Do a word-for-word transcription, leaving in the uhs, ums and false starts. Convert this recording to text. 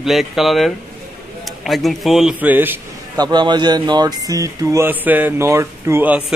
Black কালারের, একদম full fresh. তারপর আমার যে নর্ড সি টু আছে, নর্ড টু আছে।